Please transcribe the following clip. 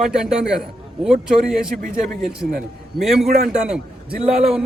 Party అంటుంది కదా vote చోరీ చేసి బీజేపీ గెలిచిందని. మేము కూడా అంటున్నాం జిల్లాలో ఉన్న.